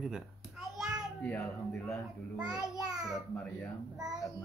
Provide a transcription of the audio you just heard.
Juga. Iya, alhamdulillah dulu surat Maryam karena.